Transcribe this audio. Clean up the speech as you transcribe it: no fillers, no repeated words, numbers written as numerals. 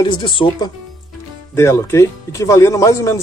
De sopa dela, ok? Equivalendo mais ou menos.